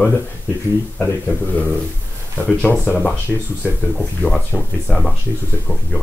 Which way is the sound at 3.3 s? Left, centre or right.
Centre.